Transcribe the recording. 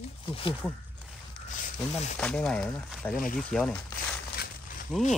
พู้น พู้น พู้น เห็นบ่ ใต้ใบไม้นะ ใต้ใบไม้สีเขียวนี่ นี่